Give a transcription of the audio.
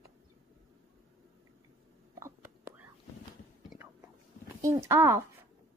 Up 뭐야? Enough.